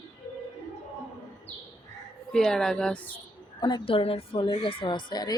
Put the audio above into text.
পেয়ারা গাছ, অনেক ধরনের ফলের গাছও আছে। আর।